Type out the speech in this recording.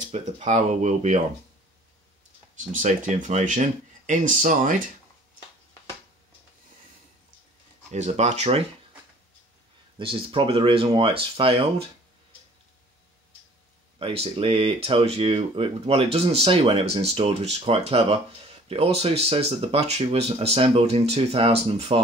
But the power will be on. Some safety information. Inside is a battery. This is probably the reason why it's failed. Basically, it tells you, well, it doesn't say when it was installed, which is quite clever. But it also says that the battery was assembled in 2005.